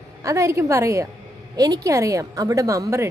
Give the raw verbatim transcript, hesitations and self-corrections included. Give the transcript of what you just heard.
അതായിരിക്കും പറയുക. എനിക്കറിയാം അവിടെ ബമ്പർ.